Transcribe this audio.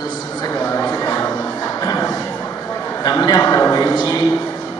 是这个能量的危机。